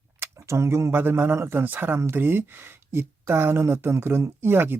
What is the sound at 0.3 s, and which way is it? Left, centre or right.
Speech, right.